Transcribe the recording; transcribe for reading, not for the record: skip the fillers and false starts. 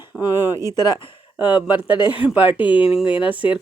ಈ ಥರ birthday party ನಿಂಗೆ ಏನಾದ್ರು.